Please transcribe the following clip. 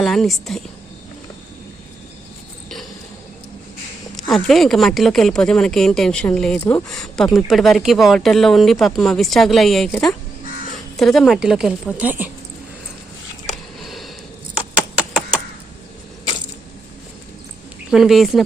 బలాన్ని ఇస్తాయి. అవే ఇంకా మట్టిలోకి వెళ్ళిపోతే మనకేం టెన్షన్ లేదు. పాపం ఇప్పటి వరకు వాటర్లో ఉండి పాపం అవి స్ట్రగుల్ అయ్యాయి కదా, తర్వాత మట్టిలోకి వెళ్ళిపోతాయి. మనం వేసిన